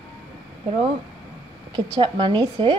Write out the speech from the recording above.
அப்புறம் கெச்சப் மனீஸு.